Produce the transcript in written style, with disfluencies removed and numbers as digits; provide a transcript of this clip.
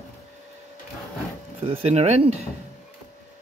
For the thinner end.